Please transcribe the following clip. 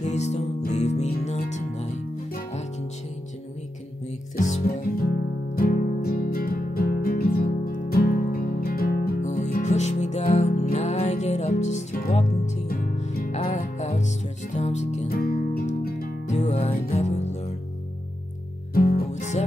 Please don't leave me, not tonight. I can change and we can make this right. Oh, you push me down and I get up just to walk into your outstretched arms again. Do I never learn? Oh, it's